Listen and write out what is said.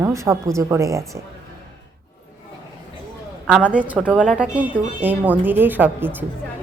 সব পুজো করে গেছে। আমাদের ছোটোবেলাটা কিন্তু এই মন্দিরেই সব কিছু।